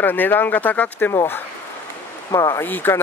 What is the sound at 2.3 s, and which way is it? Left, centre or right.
Speech, left.